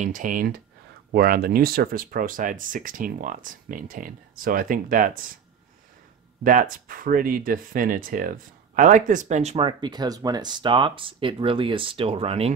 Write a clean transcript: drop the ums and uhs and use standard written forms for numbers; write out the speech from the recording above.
Maintained, where on the new Surface Pro side, 16 watts maintained. So I think that's pretty definitive. I like this benchmark because when it stops, it really is still running.